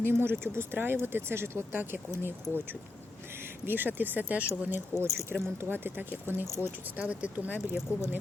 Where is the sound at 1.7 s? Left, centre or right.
Right.